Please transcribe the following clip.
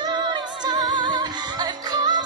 Star, I've crossed.